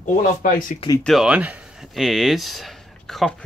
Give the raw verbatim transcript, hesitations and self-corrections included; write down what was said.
All I've basically done is copy.